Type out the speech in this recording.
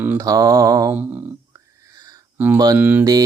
ধাম। বন্দে।